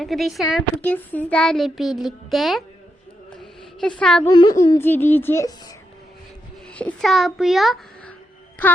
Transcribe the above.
Arkadaşlar, bugün sizlerle birlikte hesabımı inceleyeceğiz. Hesabıya.